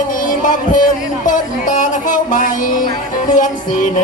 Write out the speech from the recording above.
ณีบำเพ็ญเปิ้นตานข้าวใหม่ เดือน 4 เหน